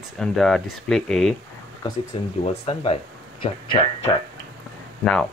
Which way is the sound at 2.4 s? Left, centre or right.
Left.